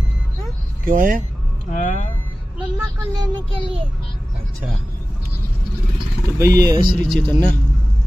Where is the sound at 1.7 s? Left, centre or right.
Left.